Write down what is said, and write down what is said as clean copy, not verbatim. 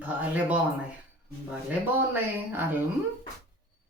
భలే బాగున్నాయి, భలే బాగున్నాయి. అల్లం.